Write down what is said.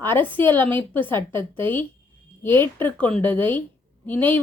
அரசியலமைப்பு சட்டத்தை ஏற்றுக்கொண்டதை.